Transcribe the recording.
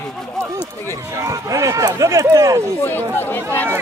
Mögötted, mögötted!